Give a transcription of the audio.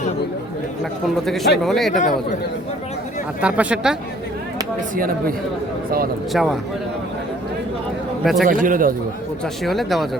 1 লাখ 15 থেকে 16 হলে এটা দেওয়া যাবে। আর তার পাশেরটা? 96 চাওয়া দাম। চাওয়া। বেচা কিনা? 85 হলে দেওয়া যাবে। 85 হলে দেওয়া যাবে।